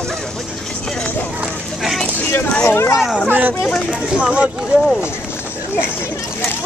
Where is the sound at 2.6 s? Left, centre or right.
Left.